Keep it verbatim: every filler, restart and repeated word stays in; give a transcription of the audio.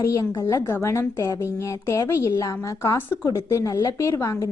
காரியங்கள்ல கவனம் தேவைங்க. தேவையில்லாம காசு கொடுத்து நல்ல பேர் வாங்க.